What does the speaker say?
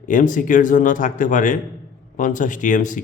MCQ এর জন্য থাকতে পারে 50টি এমসিকিউ।